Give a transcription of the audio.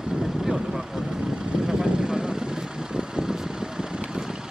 Io quella cosa. Cosa faccio?